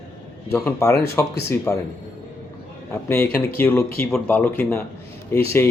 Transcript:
যখন পারেন সব কিছুই পারেন। আপনি এখানে কী হলো, কিবোর্ড ভালো কি না, এই সেই।